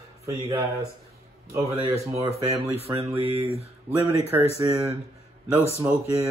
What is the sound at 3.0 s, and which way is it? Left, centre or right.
Speech, right.